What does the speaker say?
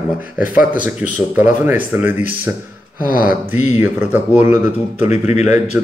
E fattose cchiù sotto la fenesta, le disse: Ah, Dio, protocollo de tutte li privilege.